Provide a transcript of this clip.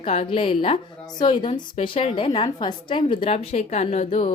ಆಗಲೇ ಇಲ್ಲ. ಸೊ ಇದೊಂದು ಸ್ಪೆಷಲ್ ಡೇ. ನಾನು ಫಸ್ಟ್ ಟೈಮ್ ರುದ್ರಾಭಿಷೇಕ ಅನ್ನೋದು.